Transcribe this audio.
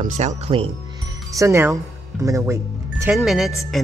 Comes out clean. So now I'm going to wait 10 minutes and